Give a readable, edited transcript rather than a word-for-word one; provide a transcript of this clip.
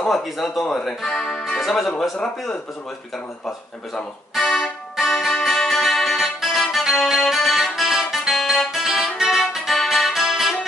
Aquí está en el tono de re. Ya saben, se lo voy a hacer rápido, después se lo voy a explicar más despacio. Empezamos.